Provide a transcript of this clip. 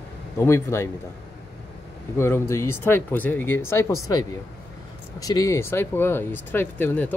너무 이쁜 아이입니다. 이거 여러분들 이 스트라이프 보세요. 이게 사이퍼 스트라이프예요. 확실히 사이퍼가 이 스트라이프 때문에.